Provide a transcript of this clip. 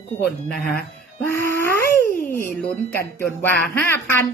คนนะคะว้ายลุ้นกันจนว่า5,000